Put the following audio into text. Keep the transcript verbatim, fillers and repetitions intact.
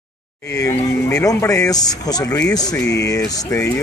Eh, mi nombre es José Luis y este, yo